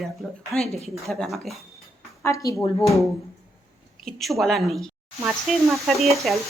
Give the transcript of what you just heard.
রাখলো, ওখানেই রেখে দিতে হবে আমাকে। আর কি বলবো, কিচ্ছু বলার নেই। মাছের মাথা দিয়ে চাল।